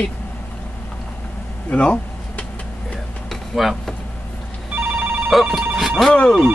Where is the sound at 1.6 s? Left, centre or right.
Left.